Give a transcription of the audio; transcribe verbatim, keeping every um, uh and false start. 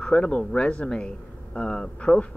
Incredible resume uh, profile.